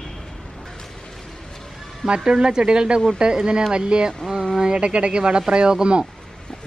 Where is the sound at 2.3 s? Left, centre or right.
Right.